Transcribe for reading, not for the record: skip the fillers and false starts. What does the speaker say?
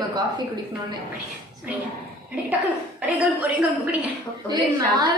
Coffee குடிக்கணும்னு. ஒரே குடிங்க. நான்.